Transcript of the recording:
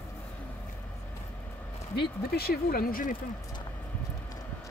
Vite, dépêchez-vous, là, nous gênez pas.